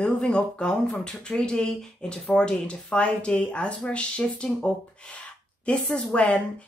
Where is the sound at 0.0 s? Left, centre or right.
Left.